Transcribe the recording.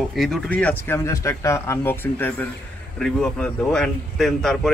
এই দুটোরই আজকে আমি জাস্ট একটা আনবক্সিং টাইপের রিভিউ আপনাদের দেবো, অ্যান্ড then তারপরে।